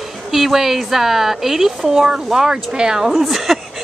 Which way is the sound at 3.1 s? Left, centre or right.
Centre.